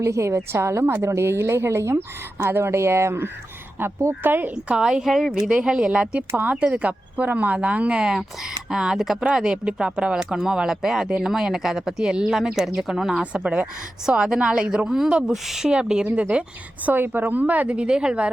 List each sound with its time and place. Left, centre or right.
0.0 s a woman's voice: right
4.5 s a woman's voice: centre